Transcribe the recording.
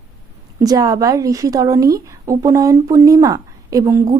যা আবার ঋষিতরণী, উপনয়ন পূর্ণিমা এবং।